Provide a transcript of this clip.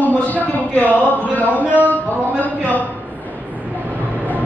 한번 시작해볼게요. 노래 나오면 바로 한번 해볼게요.